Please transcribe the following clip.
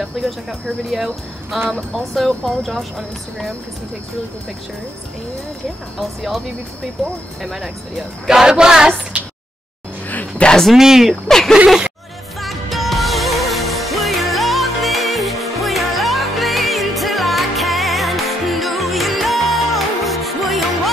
Definitely go check out her video. Also follow Josh on Instagram because he takes really cool pictures. And yeah, I'll see all of you beautiful people in my next video. God bless! That's me! Will you love me? Will you love me until I can? Do you know? Will you